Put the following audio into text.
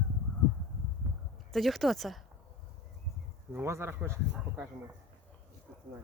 Тоді хто це? Ну, вас зараз хоч покажемо.